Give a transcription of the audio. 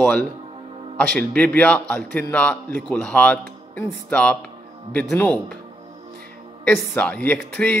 Għax il-Bibbja qaltilna li kulħadd instab bid-dnub. Issa jekk trid.